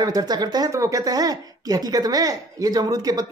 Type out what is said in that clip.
में चर्चा करते हैं तो वो कहते हैं कि हकीकत में ये जो अमरूद के पत्ते।